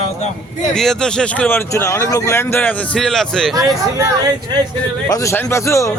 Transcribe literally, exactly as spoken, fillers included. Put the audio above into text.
দিয়ে তো শেষ করে পারছো না, অনেক লোক লাইন ধরে আছে, সিরিয়াল আছে। পাঁচু শাইন পাঁচু।